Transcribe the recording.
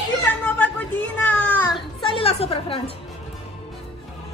Nova godina! Sali là sopra, Franci.